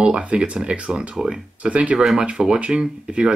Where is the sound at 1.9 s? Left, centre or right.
Centre.